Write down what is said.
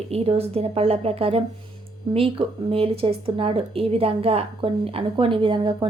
ఈరోజు దినఫలాల ప్రకారం మీకు మేలు చేస్తున్నాడు. ఈ విధంగా కొన్ని అనుకోని విధంగా కొన్ని.